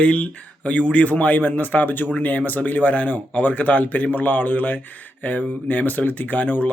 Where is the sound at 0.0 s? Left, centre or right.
Left.